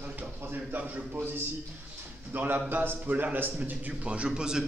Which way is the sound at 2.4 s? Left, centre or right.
Right.